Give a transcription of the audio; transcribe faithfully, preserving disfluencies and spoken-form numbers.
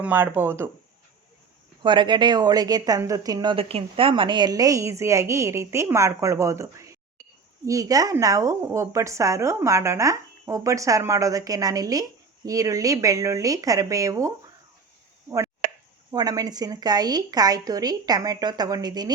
ಮಾಡ್ಬೋದು. ಹೊರಗಡೆ ಹೋಳಿಗೆ ತಂದು ತಿನ್ನೋದಕ್ಕಿಂತ ಮನೆಯಲ್ಲೇ ಈಸಿಯಾಗಿ ಈ ರೀತಿ ಮಾಡ್ಕೊಳ್ಬೋದು. ಈಗ ನಾವು ಒಬ್ಬಟ್ಟು ಸಾರು ಮಾಡೋಣ. ಒಬ್ಬಟ್ಟು ಸಾರು ಮಾಡೋದಕ್ಕೆ ನಾನಿಲ್ಲಿ ಈರುಳ್ಳಿ, ಬೆಳ್ಳುಳ್ಳಿ, ಕರಿಬೇವು, ಒಣ ಒಣಮೆಣಸಿನಕಾಯಿ, ಕಾಯಿ ತುರಿ, ಟೊಮೆಟೊ ತೊಗೊಂಡಿದ್ದೀನಿ.